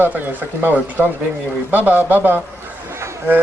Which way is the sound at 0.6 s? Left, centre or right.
Right.